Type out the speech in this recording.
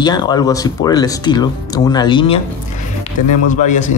O algo así por el estilo, una línea. Tenemos varias.